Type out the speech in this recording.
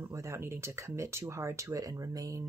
without needing to commit too hard to it and remain